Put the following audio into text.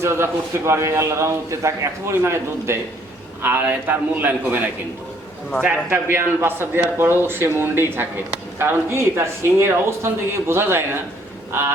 করতে পারবে আল্লাহ রহমতে তাকে এত পরিমাণে দুধ দেয়, আর তার মূল্যায়ন কমে না কিন্তু। চারটা বিয়ান বাচ্চা দেওয়ার পরেও সে মন্ডেই থাকে, কারণ কি তার শিংয়ের অবস্থান থেকে বোঝা যায় না।